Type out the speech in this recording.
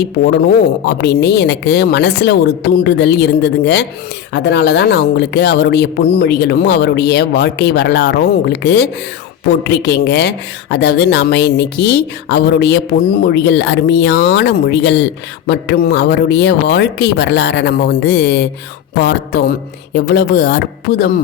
போடணும் அப்படின்னு எனக்கு மனசில் ஒரு தூண்டுதல் இருந்ததுங்க. அதனால தான் நான் உங்களுக்கு அவருடைய பொன்மொழிகளும் அவருடைய வாழ்க்கை வரலாறும் உங்களுக்கு போட்டிருக்கேங்க. அதாவது நாம் இன்றைக்கி அவருடைய பொன்மொழிகள், அருமையான மொழிகள் மற்றும் அவருடைய வாழ்க்கை வரலாறை நம்ம பார்த்தோம். எவ்வளவு அற்புதம்.